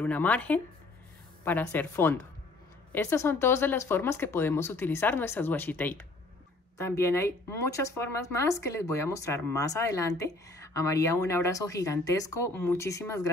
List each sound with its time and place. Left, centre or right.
0.0 s speech: centre